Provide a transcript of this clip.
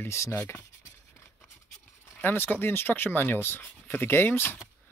Really snug. And it's got the instruction manuals for the games.